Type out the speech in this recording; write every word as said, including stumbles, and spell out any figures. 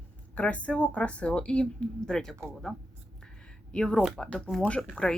Красиво, красиво. І третя колода. Європа допоможе Україні.